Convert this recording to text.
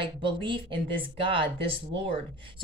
Belief in this God, this Lord.